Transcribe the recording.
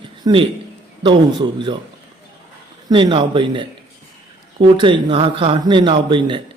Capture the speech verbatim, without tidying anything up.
နှစ်သုံးဆိုပြီးတော့နှစ်နောက်ပိတ်နဲ့ကိုးထိပ်ငါးခါနှစ်နောက်ပိတ်နဲ့။